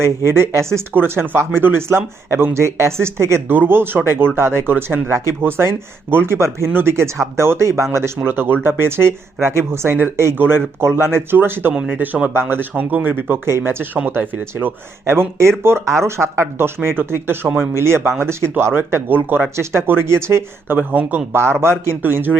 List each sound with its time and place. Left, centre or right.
0.3 s speech: right
6.9 s speech: right
8.3 s speech: right
11.7 s speech: centre
11.9 s speech: right
15.1 s speech: right
20.7 s speech: right
21.6 s speech: right